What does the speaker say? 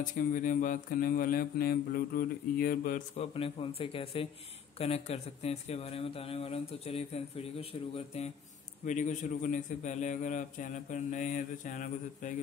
आज के वीडियो में बात करने वाले हैं अपने ब्लूटूथ ईयरबड्स को अपने फ़ोन से कैसे कनेक्ट कर सकते हैं, इसके बारे में बताने वाला हूं। तो चलिए फ्रेंड्स, वीडियो को शुरू करते हैं। वीडियो को शुरू करने से पहले अगर आप चैनल पर नए हैं तो चैनल को सब्सक्राइब।